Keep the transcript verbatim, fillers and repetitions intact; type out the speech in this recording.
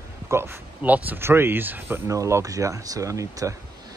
I've got lots of trees, but no logs yet, so I need to